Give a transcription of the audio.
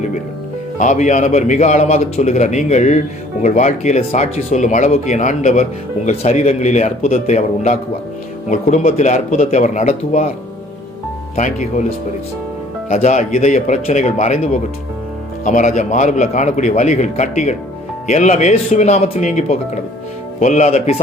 சொல்லுவீர்கள். ஆவியானவர் மிக ஆழமாக சொல்லுகிறார், நீங்கள் உங்கள் வாழ்க்கையில சாட்சி சொல்லும் அளவுக்கு என் ஆண்டவர் உங்கள் சரீரங்களிலே அற்புதத்தை அவர் உண்டாக்குவார். உங்கள் குடும்பத்தில் அற்புதத்தை அவர் நடத்துவார். Thank you Holy Spirit. ராஜா, இதய பிரச்சனைகள் மறைந்து போகட்டும். அமராஜா, மார்புல காணக்கூடிய வலிகள், கட்டிகள் எல்லாம் இயேசுவின் நாமத்தில் நீங்கி போக கடவுள். பொல்லாத பிசா.